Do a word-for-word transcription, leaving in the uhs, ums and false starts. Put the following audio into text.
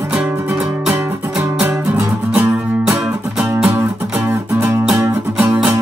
(no speech)